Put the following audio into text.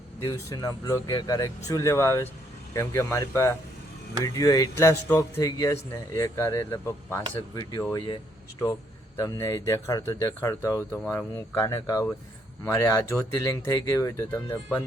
દિવસના બ્લોગ એકારે શું લેવા આવે છે? કેમ કે મારી પાસે વિડીયો એટલા સ્ટોક થઈ ગયા છે ને, એકારે લગભગ 5 વિડીયો હોય સ્ટોક. તમને એ દેખાડતો દેખાડતો આવું તો મારે હું કાને કા હોય, મારે આ જ્યોતિર્લિંગ થઈ ગઈ હોય તો તમને.